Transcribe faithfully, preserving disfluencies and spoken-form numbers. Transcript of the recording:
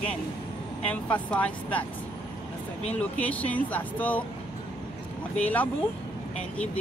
Again, emphasize that the seven locations are still available, and if they